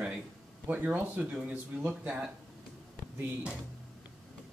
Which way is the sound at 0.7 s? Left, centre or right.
Right.